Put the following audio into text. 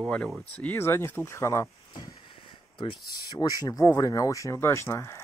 Вываливаются. И задние втулки хана. То есть очень вовремя, очень удачно.